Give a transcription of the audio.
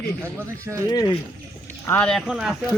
আর এখন আছে।